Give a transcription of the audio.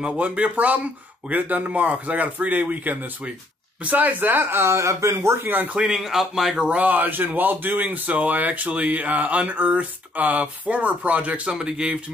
It wouldn't be a problem. We'll get it done tomorrow because I got a 3-day weekend this week. Besides that, I've been working on cleaning up my garage, and while doing so, I actually unearthed a former project somebody gave to